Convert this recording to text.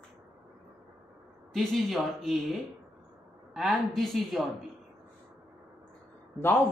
This is your A and this is your B. Now